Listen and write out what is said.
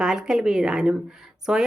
കാൽക്കൽ വീഴാനും സ്വയം.